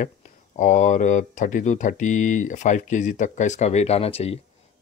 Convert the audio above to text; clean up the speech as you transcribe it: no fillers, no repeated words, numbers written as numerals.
और 30 to 35 kg तक का इसका वेट आना चाहिए।